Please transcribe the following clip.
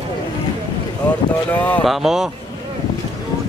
Tórtolo. Vamos.